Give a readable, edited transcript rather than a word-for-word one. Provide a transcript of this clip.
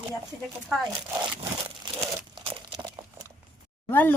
যাচ্ছে যে কোথায়। এবার।